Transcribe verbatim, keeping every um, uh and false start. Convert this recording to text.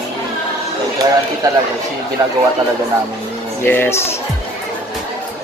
So, guarantee talaga, kasi ginagawa talaga namin yun. Yes.